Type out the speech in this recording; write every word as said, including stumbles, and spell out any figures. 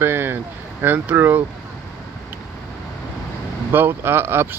Band, and through both uh, ups.